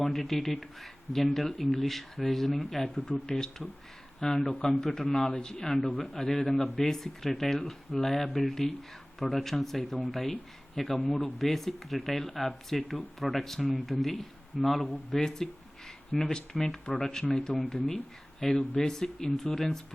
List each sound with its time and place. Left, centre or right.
0.0 s speech: centre
4.4 s a man's voice: left
4.7 s speech: centre